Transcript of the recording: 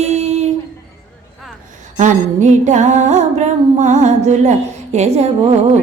అన్నిటా బ్రహ్మాదుల యజవో.